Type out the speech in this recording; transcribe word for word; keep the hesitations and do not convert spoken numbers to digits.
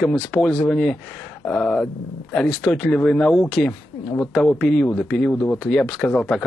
Использовании э, аристотелевой науки вот того периода, периода, вот я бы сказал так,